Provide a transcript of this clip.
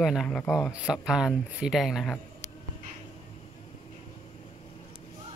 ด้วยนะแล้วก็สะพานสีแดงนะครับ